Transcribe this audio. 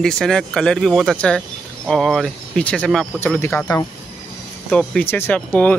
Condition है, colour भी बहुत अच्छा है। और पीछे से मैं आपको चलो दिखाता हूँ, तो पीछे से आपको।